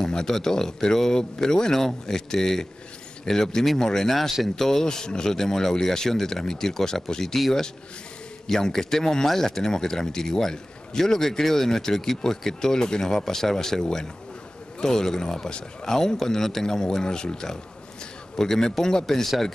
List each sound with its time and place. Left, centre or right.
0.0 s speech: centre
8.5 s speech: centre